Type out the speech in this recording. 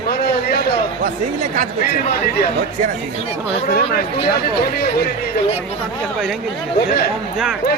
সিংলে কাজ করছে, হচ্ছে না সিংলে। কম যাক।